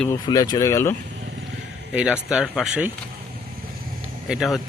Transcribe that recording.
ফুলিয়া চলে গেল এই রাস্তার পাশেই। এটা হচ্ছে।